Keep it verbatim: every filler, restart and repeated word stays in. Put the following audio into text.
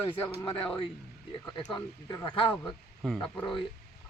হিসাবে মানে ওই এখ- এখন এটা রাখা হবে, হুম। তারপরে ওই।